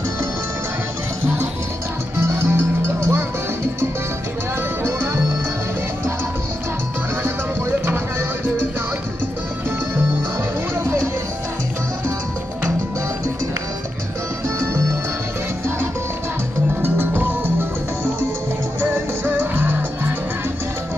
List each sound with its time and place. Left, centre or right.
2.1 s music: right
4.8 s music: right
7.8 s music: right
16.8 s music: right